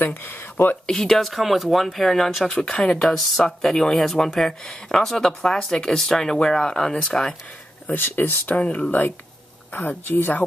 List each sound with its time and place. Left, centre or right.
0.0 s speech: left
0.9 s speech: centre
7.9 s speech: left
8.5 s speech: left
9.7 s a woman's voice: left